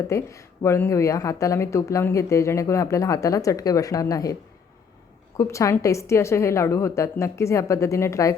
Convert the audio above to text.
ते वळून घेऊया. हाताला मी तूप लावून घेते, जेणेकरून आपल्याला हाताला चटके बसणार नाहीत. खूप छान टेस्टी असे हे लाडू होतात. नक्कीच ह्या पद्धतीने ट्राय.